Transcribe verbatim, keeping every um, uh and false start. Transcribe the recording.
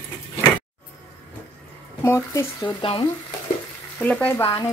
మూత తీసి చూద్దాము. ఉల్లిపాయ బాగానే.